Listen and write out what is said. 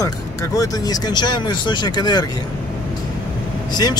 Какой-то нескончаемый источник энергии. 7.